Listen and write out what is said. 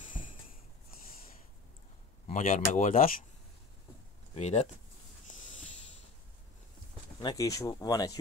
Magyar megoldás. Védett. Neki is van egy.